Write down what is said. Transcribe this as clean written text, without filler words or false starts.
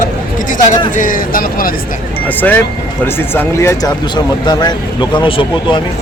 किती जागा तुमचे त्यांना तुम्हाला दिसतात? असं आहे, परिस्थिती चांगली आहे. 4 दिवसात मतदान आहे, लोकांना सोपवतो आम्ही.